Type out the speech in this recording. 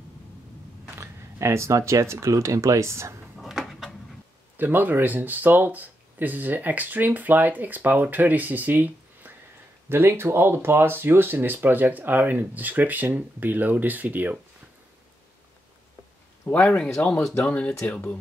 And it's not yet glued in place. The motor is installed. This is an Extreme Flight XPower 30cc. The link to all the parts used in this project are in the description below this video. Wiring is almost done in the tail boom.